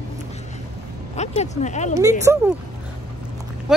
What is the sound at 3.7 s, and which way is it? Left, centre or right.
Speech, centre.